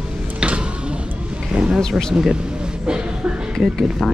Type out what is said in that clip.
Okay, those were some good, good, good finds.